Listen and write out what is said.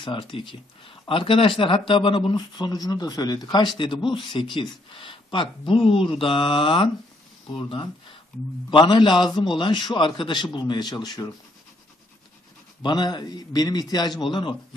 Artı 2. Arkadaşlar hatta bana bunun sonucunu da söyledi. Kaç dedi bu? 8. Bak buradan bana lazım olan şu arkadaşı bulmaya çalışıyorum. Benim ihtiyacım olan o.